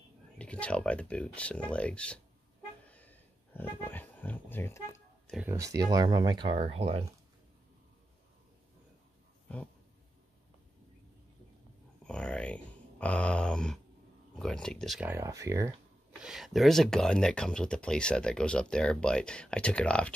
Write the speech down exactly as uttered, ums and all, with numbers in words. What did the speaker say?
You can tell by the boots and the legs. Oh boy, oh, there, there goes the alarm on my car. Hold on. Oh. All right. Um, I'll go ahead and take this guy off here. There is a gun that comes with the playset that goes up there, but I took it off.